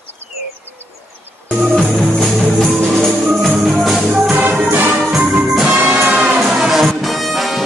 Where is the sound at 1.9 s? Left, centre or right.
Centre.